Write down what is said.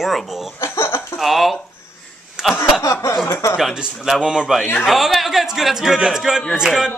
Horrible. Oh. Go on, just that one more bite and you're good. Oh, okay, that's good, that's good, that's good, that's good.